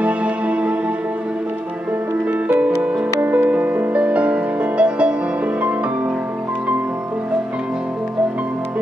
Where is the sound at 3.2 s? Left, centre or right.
Right.